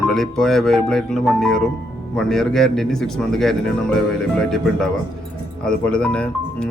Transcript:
നമ്മളിപ്പോൾ അവൈലബിൾ ആയിട്ടുള്ള 1 ഇയറും 1 year ഗ്യാരണ്ടീന് 6 month ഗ്യാരണ്ടിയാണ് നമ്മൾ അവൈലബിൾ ആയിട്ട് ഇപ്പോൾ ഉണ്ടാവുക. അതുപോലെ തന്നെ.